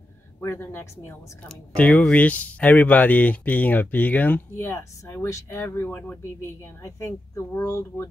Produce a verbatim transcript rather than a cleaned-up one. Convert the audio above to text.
where their next meal was coming from. Do you wish everybody being a vegan? Yes, I wish everyone would be vegan. I think the world would.